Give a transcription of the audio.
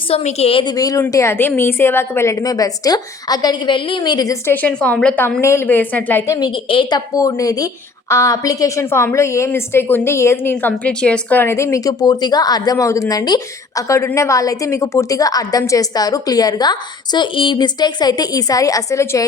So మీకు ఏది వీలుంటే అదే మీ సేవాకి వెళ్ళడమే బెస్ట్. అక్కడికి వెళ్ళి మీ రిజిస్ట్రేషన్ ఫామ్లో థంబ్నెయిల్ వేసినట్లయితే మీకు ఏ తప్పు ఉండేది, ఆ అప్లికేషన్ ఫామ్లో ఏ మిస్టేక్ ఉంది, ఏది నేను కంప్లీట్ చేసుకోవాలనేది మీకు పూర్తిగా అర్థమవుతుందండి. అక్కడున్న వాళ్ళైతే మీకు పూర్తిగా అర్థం చేస్తారు క్లియర్గా. సో ఈ మిస్టేక్స్ అయితే ఈసారి అసలు.